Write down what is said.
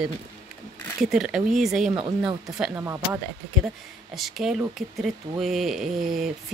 كتر قوي زي ما قلنا واتفقنا مع بعض قبل كده، أشكاله كترت وفي.